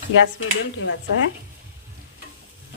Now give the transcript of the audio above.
Gas medium ठेवायचा आहे.